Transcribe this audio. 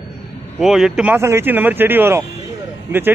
ஓ, 8 மாதம் கழிச்சு இந்த மாதிரி செடி வரும். இந்த செடி.